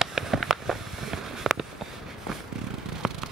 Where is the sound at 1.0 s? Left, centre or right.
Right.